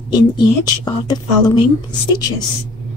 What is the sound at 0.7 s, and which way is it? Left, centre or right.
Speech, centre.